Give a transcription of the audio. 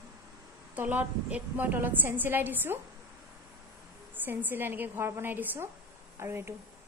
তলত মই তলত চেন চিলাই দিছোঁ, চেন চিলাই এনেকৈ ঘৰ বনাই দিছোঁ। আৰু এইটো।